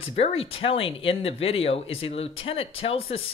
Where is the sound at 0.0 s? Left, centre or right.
Left.